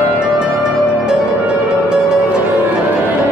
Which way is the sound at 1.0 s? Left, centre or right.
Centre.